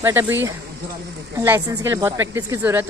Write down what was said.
But अभी licence के लिए बहुत प्रैक्टिस की ज़रूरत।